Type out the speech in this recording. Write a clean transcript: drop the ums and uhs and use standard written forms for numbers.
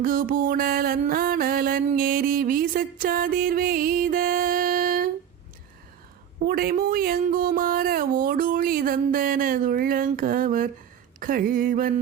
பூணலன் அனலன் ஏறி வீசச்சாதிர் வெய்த உடைமுயங்குமாற ஓடுழி தந்தனதுள்ளங்கவர் கள்வன்.